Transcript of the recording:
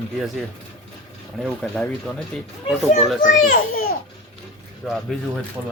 કહે છે, પણ એવું કંઈ લાવી તો નથી, ખોટું બોલે છે. જો આ બીજું હોય તો.